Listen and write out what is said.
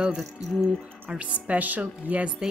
That you are special. Yes, they